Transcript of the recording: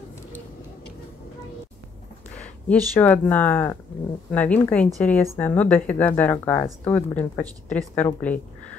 Еще одна новинка интересная, но дофига дорогая. Стоит, блин, почти 300 рублей.